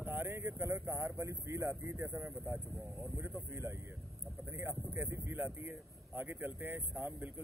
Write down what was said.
बता रहे हैं कि कलर कहार वाली फील आती है, जैसा मैं बता चुका हूँ, और मुझे तो फील I है। अब पता नहीं आपको कैसी फील आती है। आगे चलते हैं, शाम बिल्कुल।